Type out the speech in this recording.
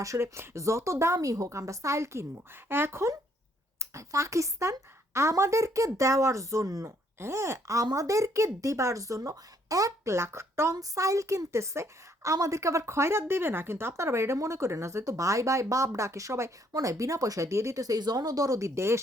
আসলে যত দামই হোক আমরা চাইল কিনবো। এখন পাকিস্তান আমাদেরকে দেওয়ার জন্য, হ্যাঁ, আমাদেরকে দেবার জন্য 1 লাখ টন চাইল কিনতেছে, আমাদেরকে আবার খয়রাত দেবে না। কিন্তু আপনারা আবার এটা মনে করেন না যে তো ভাই ভাই বাপ ডাকে সবাই মনে হয় বিনা পয়সায় দিয়ে দিতেছে, এই জনদরদি দেশ।